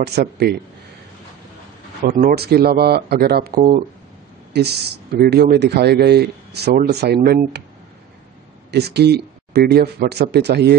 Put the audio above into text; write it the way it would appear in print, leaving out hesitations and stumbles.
WhatsApp पे। और notes के अलावा अगर आपको इस वीडियो में दिखाए गए सोल्ड असाइनमेंट इसकी PDF WhatsApp पे चाहिए।